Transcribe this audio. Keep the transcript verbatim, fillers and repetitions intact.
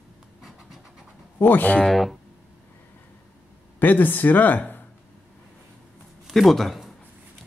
Όχι. Πέντε στη σειρά. Τίποτα.